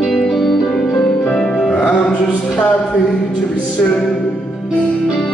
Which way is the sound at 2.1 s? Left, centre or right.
Left.